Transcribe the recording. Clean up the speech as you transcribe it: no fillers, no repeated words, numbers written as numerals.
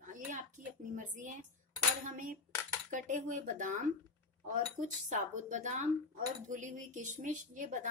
ये आपकी अपनी मर्जी है। और हमें कटे हुए बादाम और कुछ साबुत बादाम और धुली हुई किशमिश, ये बादाम।